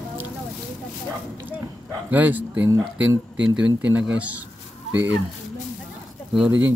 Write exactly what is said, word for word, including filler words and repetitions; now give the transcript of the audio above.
Guys, ten, ten, ten twenty na guys P M. Sorry.